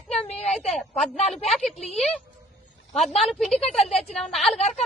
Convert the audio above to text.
మేమైతే 14 ప్యాకెట్లు ఇయ్యి 14 పిండి కట్టలు తెచ్చినాం. 4 అరక.